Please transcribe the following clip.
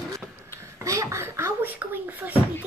Are we going first?